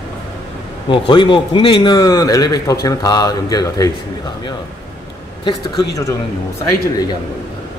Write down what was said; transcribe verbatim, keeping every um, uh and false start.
뭐 거의 뭐 국내에 있는 엘리베이터 업체는 다 연계가 되어 있습니다. 텍스트 크기 조정은 요 사이즈를 얘기하는 겁니다.